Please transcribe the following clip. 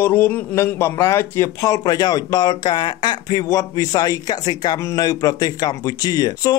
រួមនិងបម្រើជាផលប្រយោជន៍ដល់ការអភិវឌ្ឍវិស័យកសិកម្មនៅប្រទេសកម្ពុជា។ សូម។